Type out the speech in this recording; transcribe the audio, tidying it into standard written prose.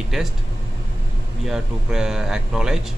Test. We have to acknowledge.